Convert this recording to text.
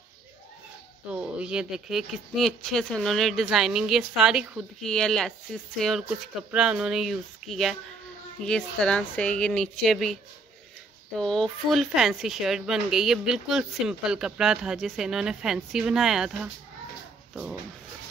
तो ये देखिए कितनी अच्छे से उन्होंने डिज़ाइनिंग ये सारी खुद की है, लेसिस से और कुछ कपड़ा उन्होंने यूज़ किया है। ये इस तरह से ये नीचे भी तो full fancy shirt बन गई। ये बिल्कुल सिंपल कपड़ा था जिसे इन्होंने फैंसी बनाया था। तो।